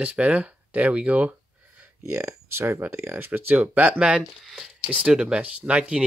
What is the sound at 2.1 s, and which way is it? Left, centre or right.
Speech, right.